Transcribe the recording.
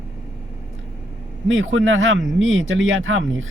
มีคุณธรรม มีจริยธรรมนี่